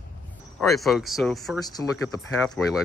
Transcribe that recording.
All right, folks, so first to look at the pathway, let's